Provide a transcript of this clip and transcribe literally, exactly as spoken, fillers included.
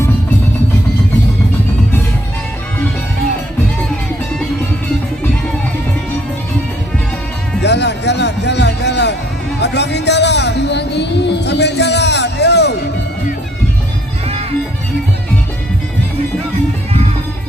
Jalan, jalan, jalan, jalan. Aduangin jalan. Sambil jalan, yuk.